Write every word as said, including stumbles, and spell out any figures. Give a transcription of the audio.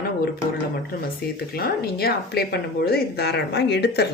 ஒரு பொருளை மட்டும் நம்ம சேர்த்துக்கலாம். நீங்கள் அப்ளை பண்ணும்பொழுது இது தாராளமாக எடுத்துடலாம்.